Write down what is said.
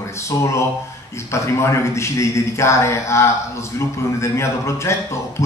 Solo il patrimonio che decide di dedicare allo sviluppo di un determinato progetto, oppure